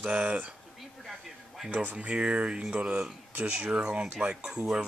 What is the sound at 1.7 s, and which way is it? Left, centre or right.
Speech, right.